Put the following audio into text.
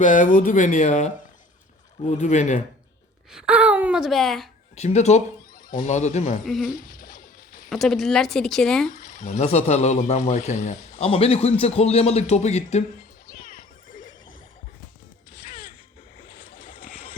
Be, vurdu beni ya. Vurdu beni. Aa, olmadı be. Kimde top? Onlarda değil mi? Atabilirler, tehlikeli. Lan nasıl atarlar oğlum ben varken ya. Ama beni kimse kollayamadık, topu gittim.